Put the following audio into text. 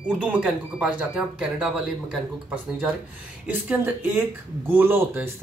उर्दू मैकेनिकों के पास जाते हैं, आप कनाडा वाले मैकेनिकों के पास नहीं जा रहे। इसके अंदर एक गोला होता है इस।